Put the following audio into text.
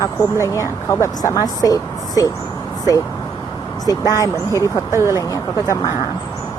อาคมอะไรเงี้ยเขาแบบสามารถเสก เสก เสก เสกได้เหมือนแฮร์รี่พอตเตอร์อะไรเงี้ยเขาก็จะมา